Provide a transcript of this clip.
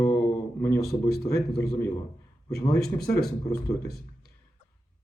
Мені особисто геть не зрозуміло. Ви ж аналогічним сервісом користуєтесь.